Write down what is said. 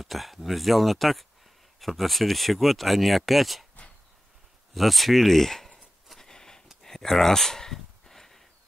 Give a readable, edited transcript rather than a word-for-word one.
Но сделано так, чтобы на следующий год они опять зацвели. Раз.